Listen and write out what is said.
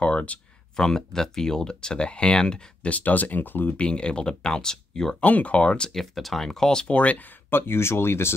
Cards from the field to the hand. This does include being able to bounce your own cards if the time calls for it, but usually this